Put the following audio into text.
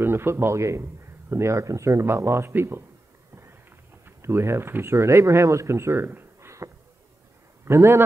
In a football game than they are concerned about lost people. Do we have concern? Abraham was concerned. And then